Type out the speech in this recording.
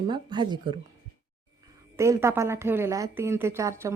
मग भाजी करू. तेल तापाला ठेवलेलं आहे. 3 ते 4 चमचे.